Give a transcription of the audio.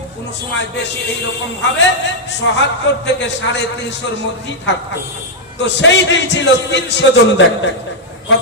কোনো সময় বেশি, এইরকম ভাবে 70 থেকে 350-র মধ্যেই থাকতো। তো সেই দিন ছিল 300 জন ব্যক্তি।